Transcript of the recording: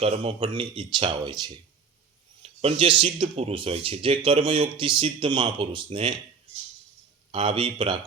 કર્મફળની ઈચ્છા હોય છે. પણ જે સિદ્ધ પુરુષ હોય છે, જે કર્મયોગથી સિદ્ધ મહાપુરુષને આવી.